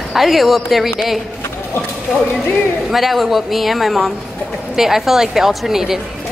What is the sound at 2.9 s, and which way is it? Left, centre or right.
Speech, centre.